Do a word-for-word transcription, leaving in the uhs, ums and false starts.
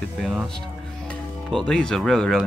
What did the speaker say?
Be asked. But these are really, really